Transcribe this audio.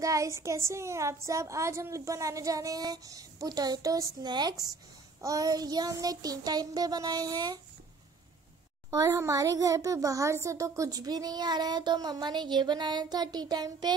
Guys, कैसे हैं आप सब। आज हम लोग बनाने जा रहे हैं पोटैटो स्नैक्स और ये हमने टी टाइम पे बनाए हैं। और हमारे घर पे बाहर से तो कुछ भी नहीं आ रहा है, तो मम्मा ने ये बनाया था टी टाइम पे।